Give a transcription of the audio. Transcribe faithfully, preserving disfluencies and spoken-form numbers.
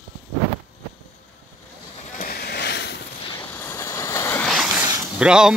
Bravo.